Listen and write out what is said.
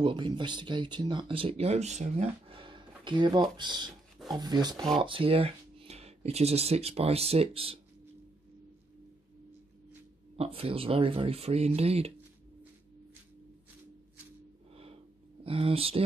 We'll be investigating that as it goes. So yeah, gearbox, obvious parts here. It is a 6x6. That feels very, very free indeed. Steer.